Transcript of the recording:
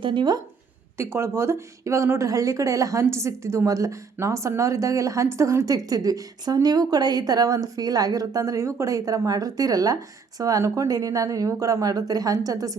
ನೀವು ತಿಕ್ಕೊಳ್ಬೋದು. ಇವಾಗ ನೋಡ್ರಿ, ಹಳ್ಳಿ ಕಡೆ ಎಲ್ಲ ಹಂಚು ಸಿಗ್ತಿದ್ವು ಮೊದಲು. ನಾವು ಸಣ್ಣವರಿದ್ದಾಗೆಲ್ಲ ಹಂಚು ತೊಗೊಂಡು ತಿಕ್ತಿದ್ವಿ. ಸೊ ನೀವು ಕೂಡ ಈ ಥರ ಒಂದು ಫೀಲ್ ಆಗಿರುತ್ತೆ ಅಂದ್ರೆ ನೀವು ಕೂಡ ಈ ಥರ ಮಾಡಿರ್ತೀರಲ್ಲ. ಸೊ ಅನ್ಕೊಂಡೀನಿ ನಾನು, ನೀವು ಕೂಡ ಮಾಡಿರ್ತೀರಿ. ಹಂಚಂತೂ.